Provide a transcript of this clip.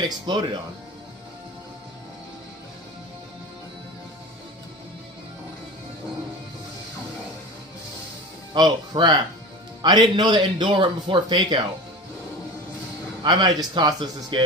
Exploded on. Oh, crap. I didn't know that Endure went before Fake Out. I might have just cost us this game.